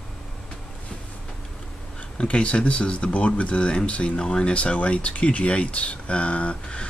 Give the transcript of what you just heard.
Okay, so this is the board with the MC9 S08 QG8.